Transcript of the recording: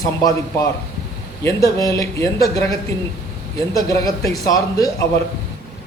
சம்பாதிப்பார், எந்த வேலை, எந்த கிரகத்தை சார்ந்து அவர்.